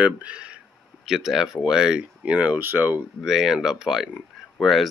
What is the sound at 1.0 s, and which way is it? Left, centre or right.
Speech, centre.